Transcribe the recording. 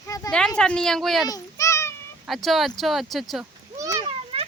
Dance ஆடு நீ என் கூட ஆடு. அச்சோ அச்சோ அச்சோ அச்சோ.